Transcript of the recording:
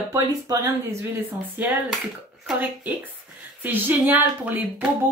Polysporin des huiles essentielles, c'est Correct X. C'est génial pour les bobos.